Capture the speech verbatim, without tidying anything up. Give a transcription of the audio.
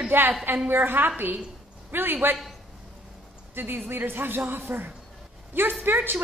Death and we're happy, really, what do these leaders have to offer? Your spirituality.